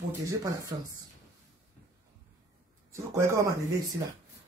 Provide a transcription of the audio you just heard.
Protégé par la France. Si vous croyez qu'on va m'enlever ici, là.